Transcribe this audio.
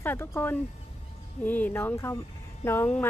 ค่ะทุกคน นี่น้องเข้าน้องมา